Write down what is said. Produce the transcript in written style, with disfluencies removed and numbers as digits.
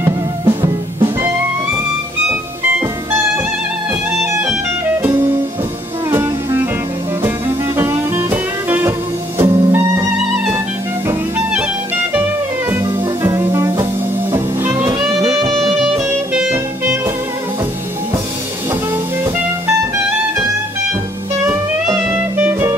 (no speech)